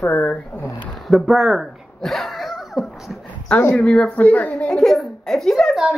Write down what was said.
For the Berg. I'm gonna be rough for the Berg. In case, if you guys